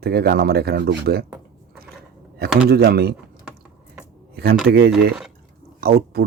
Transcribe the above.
থেকে গান আমার এখানে ঢুকবে। এখন যদি আমি এখান থেকে যে আউটপুট।